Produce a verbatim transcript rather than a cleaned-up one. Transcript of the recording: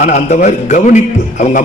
ஆனால் அந்த மாதிரி கவனிப்பு அவங்க.